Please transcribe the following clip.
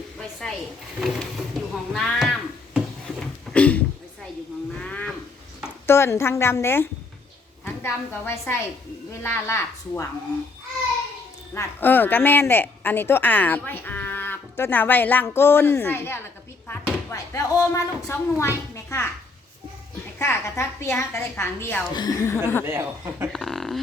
ไว้ใส่ อยู่ห้องน้ำ ไว้ใส่อยู่ห้องน้ำ ต้นทางดำเด้ ทั้งดำก็ไว้ใส่เวลาลาดสวม ลาด เออก็แม่นแหละ อันนี้ตัวอาบ ไว้อาบ ต้นน่ะไว้ล้างก้น ใส่แล้วแล้วก็ปิดพัดไว้แปะโอมาลูกสองหน่วยแม่ค่ะ แม่ค่ะกระทักเปียฮะก็ได้ขางเดียว แล้ว